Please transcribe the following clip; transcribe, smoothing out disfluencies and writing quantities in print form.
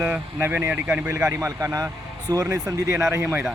नव्याने या ठिकाणी बैलगाडी मालकांना सुवर्ण संधी देणारं हे मैदान.